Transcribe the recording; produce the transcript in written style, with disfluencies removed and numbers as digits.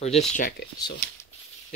For this jacket. So.